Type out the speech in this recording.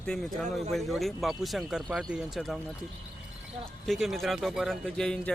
ते मित्रांनो, ही बैलजोडी बापू शंकर पारधी यांच्या दावणातील. ठीक आहे मित्रांनो, तोपर्यंत जय हिंद, जय.